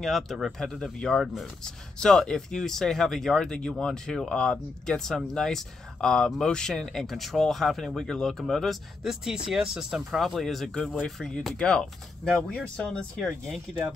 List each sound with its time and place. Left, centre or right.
0.0 s speech: centre
9.2 s speech: centre